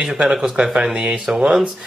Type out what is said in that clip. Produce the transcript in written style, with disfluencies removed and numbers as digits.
Ace of Pentacles clarifying the Ace of Wands.